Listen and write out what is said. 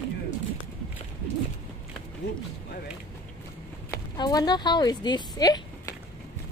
Whoops, my bad. I wonder how is this? Eh?